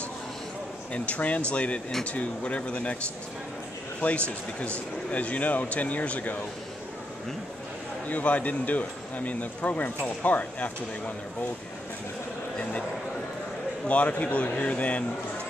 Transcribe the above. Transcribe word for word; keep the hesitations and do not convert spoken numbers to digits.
And translate it into whatever the next place is, because as you know, ten years ago, mm-hmm. U of I didn't do it. I mean, the program fell apart after they won their bowl game, and, and they, a lot of people who were here then.